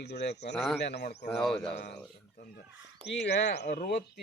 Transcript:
ದುಡಿಯೋಕೆ ಇಲ್ಲೇ ಮಾಡ್ಕೊಂಡು ಹೌದು. ಅಂತಂದು ಈಗ 60.